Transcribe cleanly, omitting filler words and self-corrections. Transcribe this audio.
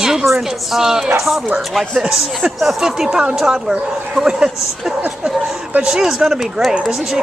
Exuberant toddler like this, a 50-pound toddler who is, but she is going to be great, isn't she?